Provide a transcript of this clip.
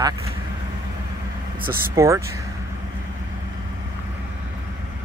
It's a sport.